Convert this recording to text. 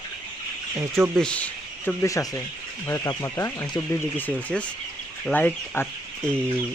24 আছে ঘরের তাপমাত্রা, মানে 24 degree Celsius. Light আর এই।